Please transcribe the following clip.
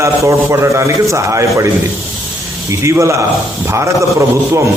తోడ్పడటానికి సహాయపడింది. ఇటీవల భారత ప్రభుత్వం.